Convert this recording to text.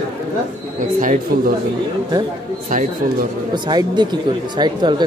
Side ফুল ধরবে। হ্যাঁ, side ফুল ধরবে। ও সাইড দিয়ে কি করবি? সাইড তো হালকা।